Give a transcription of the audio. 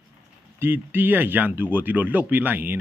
ဒီတီးရဲ့ရန်သူကို ဒီလိုလုပ်ပေးလိုက်ရင်